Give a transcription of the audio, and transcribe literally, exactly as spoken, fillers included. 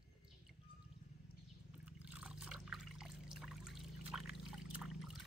(no speech)